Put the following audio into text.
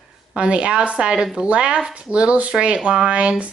On the outside of the left, little straight lines.